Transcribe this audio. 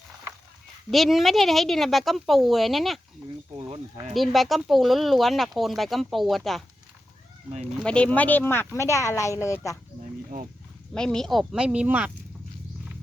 ดินไม่ได้ให้ดินใบกัมปูเลยนะเนี่ย ดินปูล้วนใช่ ดินใบกัมปูล้วนๆนะโคนใบกัมปูอะจ้ะ ไม่มี ไม่ได้หมักไม่ได้อะไรเลยจ้ะ ไม่มีอบ ไม่มีอบไม่มีหมัก